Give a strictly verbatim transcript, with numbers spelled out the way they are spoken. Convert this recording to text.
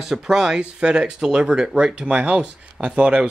Surprise, FedEx delivered it right to my house. I thought I was